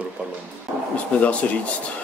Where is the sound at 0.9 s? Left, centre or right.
Left.